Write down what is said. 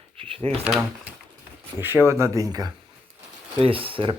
Чи 400 грам. І ще одна динька. Це є.